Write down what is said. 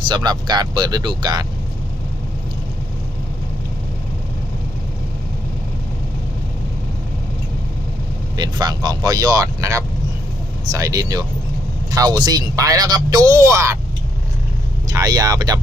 สำหรับการเปิดฤดูกาล เป็นฝั่งของพ่อยอดนะครับ ใส่ดินอยู่ เท่าซิ่งไปแล้วครับจวด ฉายาประจำ